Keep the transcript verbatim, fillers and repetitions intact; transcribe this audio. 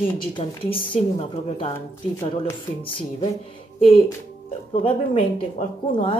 Litigi tantissimi, ma proprio tanti, parole offensive, e probabilmente qualcuno.